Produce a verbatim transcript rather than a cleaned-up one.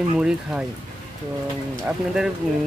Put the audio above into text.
মুড়ি খাই। তো আপনাদের।